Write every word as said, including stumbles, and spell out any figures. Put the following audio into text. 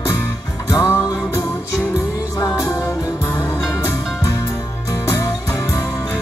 Darling, won't you ease my worried mind?